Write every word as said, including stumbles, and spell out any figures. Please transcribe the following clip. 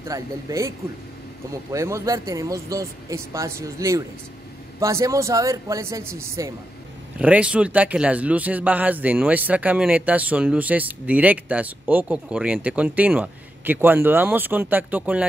Del vehículo. Como podemos ver, tenemos dos espacios libres. Pasemos a ver cuál es el sistema. Resulta que las luces bajas de nuestra camioneta son luces directas o con corriente continua, que cuando damos contacto con la